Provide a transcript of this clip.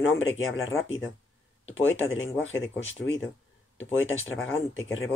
Hombre que habla rápido, tu poeta de lenguaje deconstruido, tu poeta extravagante que rebota.